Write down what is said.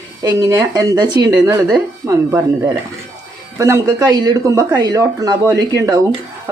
എങ്ങനെ എന്താ ചെയ്യേണ്ടതെന്നുള്ളത് മമ്മി പറഞ്ഞു തരാം. ഇപ്പം നമുക്ക് കയ്യിലെടുക്കുമ്പോൾ കയ്യിൽ ഒട്ടണ പോലെയൊക്കെ ഉണ്ടാവും.